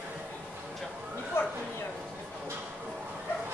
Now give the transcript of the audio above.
Не порть мне.